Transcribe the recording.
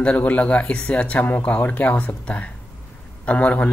को लगा इससे अच्छा मौका और क्या हो सकता है अमर होने।